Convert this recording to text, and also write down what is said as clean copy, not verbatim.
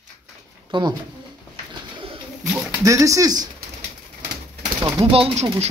Tamam. Dedesiz. Bak bu ballı çok hoşuma.